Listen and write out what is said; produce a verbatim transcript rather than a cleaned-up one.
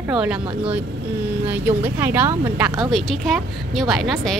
Rồi là mọi người dùng cái khay đó mình đặt ở vị trí khác, như vậy nó sẽ.